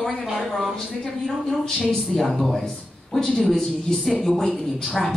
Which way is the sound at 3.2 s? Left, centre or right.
Centre.